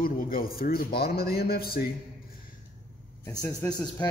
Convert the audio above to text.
Will go through the bottom of the MFC, and since this is